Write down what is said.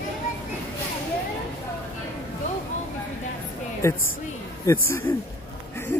Go home if you're that scared. It's.